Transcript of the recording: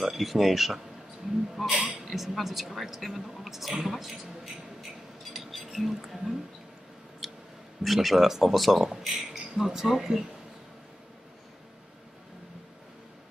Ichniejsze. Bo jestem bardzo ciekawa, jak tutaj będą owoce smakować. Nie ukrywam. Myślę, że owocowo. No co ty?